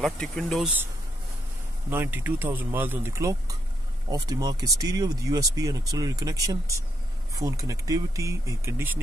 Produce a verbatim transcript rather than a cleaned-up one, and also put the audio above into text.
Electric windows, ninety-two thousand miles on the clock, off the market stereo with U S B and auxiliary connections, phone connectivity, air conditioning.